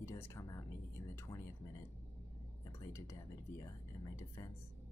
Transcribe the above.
He does come at me in the 20th minute. I play to David Villa, and my defense.